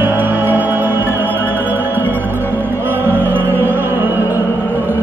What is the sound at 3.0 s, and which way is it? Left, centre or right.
Music, right.